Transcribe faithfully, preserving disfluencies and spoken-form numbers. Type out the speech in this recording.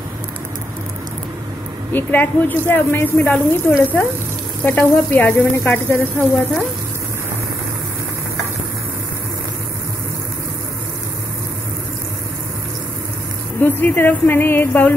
ये क्रैक हो चुका है। अब मैं इसमें डालूंगी थोड़ा सा कटा हुआ प्याज जो मैंने काट कर रखा हुआ था। दूसरी तरफ मैंने एक बाउल